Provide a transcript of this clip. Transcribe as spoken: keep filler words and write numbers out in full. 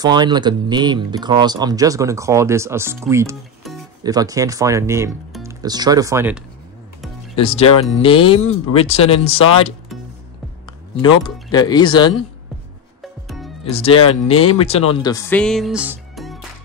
Find like a name, because I'm just gonna call this a squid if I can't find a name. Let's try to find it. Is there a name written inside? Nope, there isn't. Is there a name written on the fins?